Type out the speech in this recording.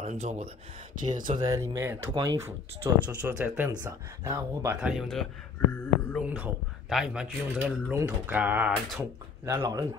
人坐过的，就坐在里面脱光衣服，坐在凳子上，然后我把它用这个龙头，打比方就用这个龙头嘎冲，然后老人。